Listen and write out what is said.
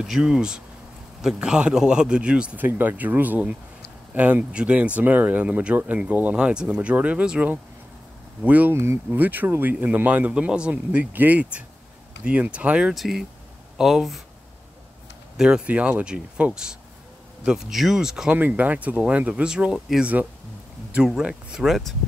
Jews, the God allowed the Jews to take back Jerusalem and Judea and Samaria and Golan Heights and the majority of Israel, will literally, in the mind of the Muslim, negate the entirety of their theology. Folks, the Jews coming back to the land of Israel is a direct threat.